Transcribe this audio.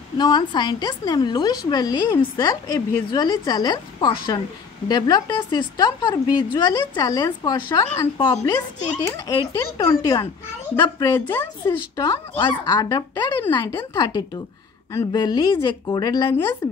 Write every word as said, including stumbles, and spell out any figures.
Now, one scientist named Louis Braille, himself a visually challenged person, developed a system for visually challenged person and published it in eighteen twenty-one. The present system was adopted in nineteen thirty-two, and Braille is a coded language.